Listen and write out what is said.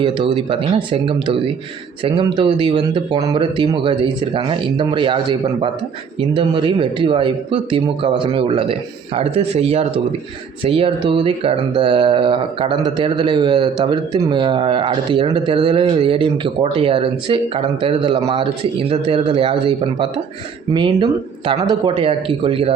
தொகுதி பார்த்திங்கன்னா செங்கம் தொகுதி. செங்கம் தொகுதி வந்து போன முறை திமுக ஜெயிச்சிருக்காங்க. இந்த முறை யார் ஜெயிப்பான்னு பார்த்தா இந்த முறையும் வெற்றி வாய்ப்பு திமுக வசமே உள்ளது. அடுத்து செய்யார் தொகுதி. செய்யார் தொகுதி கடந்த தேர்தலை தவிர்த்து அடுத்த இரண்டு தேர்தலும் ஏடிஎம்கே கோட்டையாக இருந்துச்சு. கடந்த தேர்தலில் மாறுச்சு. இந்த தேர்தலில் யார் ஜெயிப்பான்னு பார்த்தா மீண்டும் தனது கோட்டையாக்கி கொள்கிறார்.